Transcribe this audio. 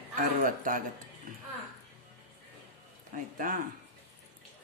60 ಆಗುತ್ತೆ. ಆಯಿತಾ?